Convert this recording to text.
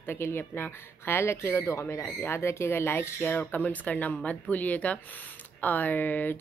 तक के लिए अपना ख्याल रखिएगा, दुआ में याद रखिएगा, लाइक शेयर और कमेंट्स करना मत भूलिएगा। और।